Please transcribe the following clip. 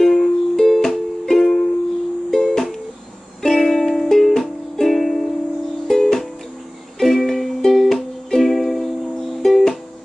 (no speech)